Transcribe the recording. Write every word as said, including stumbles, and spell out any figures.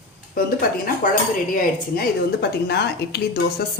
இப்போ வந்து பார்த்திங்கன்னா குழம்பு ரெடி ஆயிடுச்சுங்க. இது வந்து பார்த்திங்கன்னா இட்லி, தோசை.